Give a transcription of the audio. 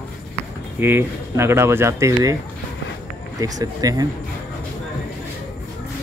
ये नगड़ा बजाते हुए देख सकते हैं।